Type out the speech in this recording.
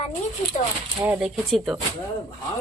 বানিয়েছি তো। হ্যাঁ, দেখেছি তো।